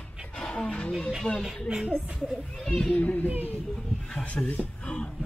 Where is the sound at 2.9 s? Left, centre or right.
Left.